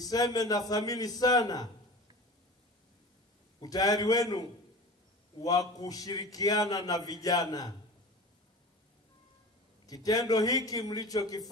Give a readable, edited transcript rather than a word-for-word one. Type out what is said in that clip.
Niseme nathamini sana utayari wenu wa kushirikiana na vijana. Kitendo hiki mlichokifanya.